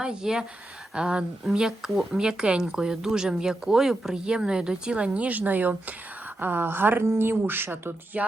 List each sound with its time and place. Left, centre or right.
0.0 s speech: centre; by 8.2 s right